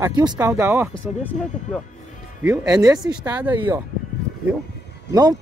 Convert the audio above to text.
Aqui os carros da Orca são desse jeito aqui, ó. Viu? É nesse estado aí, ó. Viu? Não.